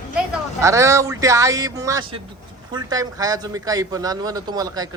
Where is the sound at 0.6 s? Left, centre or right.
Centre.